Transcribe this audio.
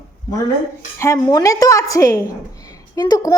মনে নেই? হ্যাঁ, মনে তো আছে, কিন্তু।